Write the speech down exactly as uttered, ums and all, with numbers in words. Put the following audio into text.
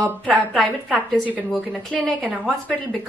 Uh, pri- private practice, you can work in a clinic and a hospital, become